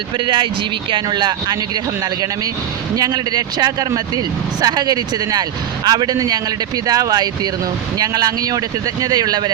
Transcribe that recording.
തൽപരരായി ജീവിക്കാനുള്ള അനുഗ്രഹം നൽകണമേ. ഞങ്ങളുടെ രക്ഷാകർമ്മത്തിൽ സഹകരിച്ചതിനാൽ അവിടുന്ന് ഞങ്ങളുടെ പിതാവായി തീർന്നു. ഞങ്ങൾ അങ്ങയോട് കൃതജ്ഞതയുള്ളവരായി.